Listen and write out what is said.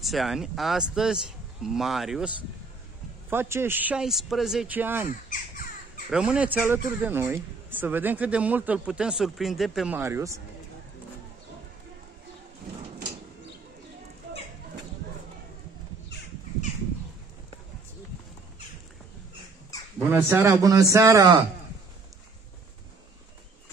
Ani. Astăzi Marius face 16 ani. Rămâneți alături de noi să vedem cât de mult îl putem surprinde pe Marius. Bună seara, bună seara!